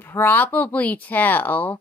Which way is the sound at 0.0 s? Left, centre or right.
Left.